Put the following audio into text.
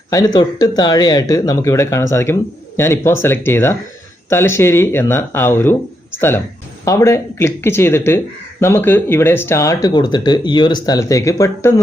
അതിന് തൊട്ട് താഴെയായിട്ട് നമുക്കിവിടെ കാണാൻ സാധിക്കും ഞാനിപ്പോൾ സെലക്ട് ചെയ്ത തലശ്ശേരി എന്ന ആ ഒരു സ്ഥലം. അവിടെ ക്ലിക്ക് ചെയ്തിട്ട് നമുക്ക് ഇവിടെ സ്റ്റാർട്ട് കൊടുത്തിട്ട് ഈ ഒരു സ്ഥലത്തേക്ക് പെട്ടെന്ന്.